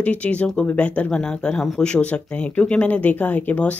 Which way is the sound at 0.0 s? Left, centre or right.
Left.